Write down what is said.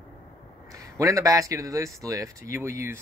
When in the basket of this lift, you will use